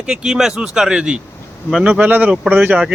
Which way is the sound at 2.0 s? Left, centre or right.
Right.